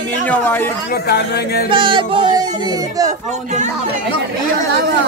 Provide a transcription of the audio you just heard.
Niño va a ir flotando en el río. Pobrecito.